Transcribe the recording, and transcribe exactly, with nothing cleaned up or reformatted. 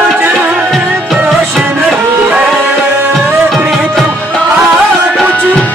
दोष नहीं है, प्रीतम का कुछ।